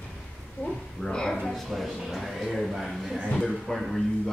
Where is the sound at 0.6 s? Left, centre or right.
Left.